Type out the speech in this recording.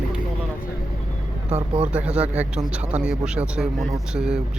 তারপর দেখা যাক একজন ছাতা নিয়ে বসে আছে, মনে হচ্ছে যে।